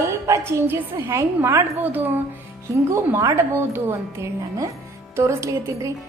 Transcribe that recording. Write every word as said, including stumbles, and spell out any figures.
ಸ್ವಲ್ಪ ಚೇಂಜಸ್ ಹೆಂಗೆ ಮಾಡ್ಬೋದು, ಹಿಂಗೂ ಮಾಡಬಹುದು ಅಂತೇಳಿ ನಾನು ತೋರಿಸ್ಲಿಕತ್ತೀನಿ ರೀ.